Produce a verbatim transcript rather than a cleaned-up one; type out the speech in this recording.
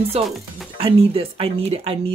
So I need this. I need it. I need